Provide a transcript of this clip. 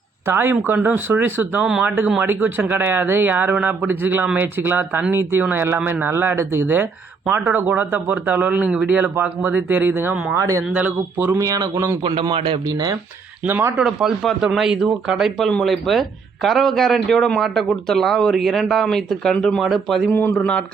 தாயும் கன்றும் சுழி சுத்தம். மாட்டுக்கு மடிக்குச்சம் கிடையாது. யார் வேணால் பிடிச்சிக்கலாம், மேய்ச்சிக்கலாம். தண்ணி தீவனம் எல்லாமே நல்லா எடுத்துக்குது. மாட்டோட குணத்தை பொறுத்த அளவில் நீங்கள் வீடியோவில் பார்க்கும்போதே தெரியுதுங்க, மாடு எந்த அளவுக்கு பொறுமையான குணம் கொண்ட மாடு அப்படின்னு. இந்த மாட்டோட பல் பார்த்தோம்னா இதுவும் கடைப்பல் முளைப்பு. கறவை கேரண்டியோட மாட்டை கொடுத்துடலாம். ஒரு இரண்டாம் ஈத்து கன்று மாடு, 13 நாட்கள்.